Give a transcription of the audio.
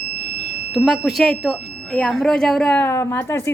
ತುಂಬ ಖುಷಿ ಆಯಿತು ಈ ಅಮ್ರೋಜ್ ಅವರ ಮಾತಾಡಿಸಿ.